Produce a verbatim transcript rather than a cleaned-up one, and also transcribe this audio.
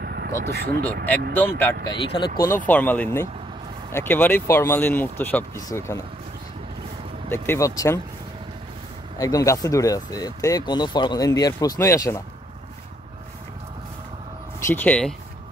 কত সুন্দর, একদম টাটকা। এখানে কোনো ফরমালিন নেই, একেবারেই ফরমালিন মুক্ত সব কিছু এখানে দেখতেই পাচ্ছেন। একদম গাছে ধরে আছে, এতে কোনো ফরমালিন দেওয়ার প্রশ্নই আসে না। ঠিক।